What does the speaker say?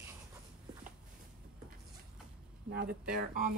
Now that they're on